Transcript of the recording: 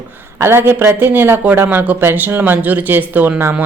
అలాగే ప్రతి నెల కూడా మనకు పెన్షన్లు మంజూరు చేస్తూ ఉన్నాము.